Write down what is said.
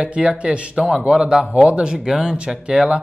Aqui a questão agora da roda gigante, aquela